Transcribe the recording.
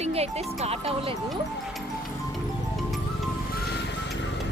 అయితే స్టార్ట్ అవ్వలేదు.